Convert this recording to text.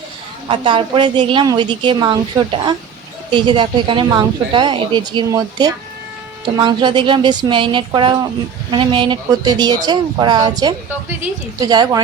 আর তারপরে দেখলাম ওইদিকে মাংসটা, এই যে দেখো এখানে মাংসটা ডেচকির মধ্যে। তো মাংসটা দেখলাম বেশ ম্যারিনেট করা, মানে ম্যারিনেট করতে দিয়েছে, করা আছে। তো যাই হোক।